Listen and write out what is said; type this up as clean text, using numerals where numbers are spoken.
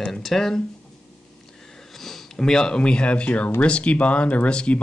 10, 10. And we have here a risky bond. A risky